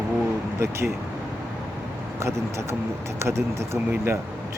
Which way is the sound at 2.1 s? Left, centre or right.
Right.